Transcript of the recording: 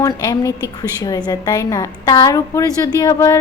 মন এমনিতেই খুশি হয়ে যায়, তাই না? তার উপরে যদি আবার